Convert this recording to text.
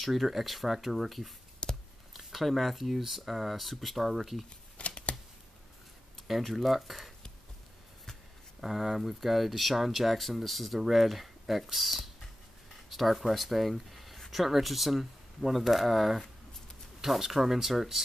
Streeter, X-Fractor rookie. Clay Matthews, superstar rookie. Andrew Luck. We've got a DeSean Jackson. This is the red X Star Quest thing. Trent Richardson, one of the Topps Chrome inserts.